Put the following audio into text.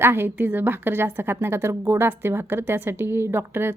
आहे ती भाकर जास्त खात नाही का तर गोड असते भाकर, त्यासाठी डॉक्टर.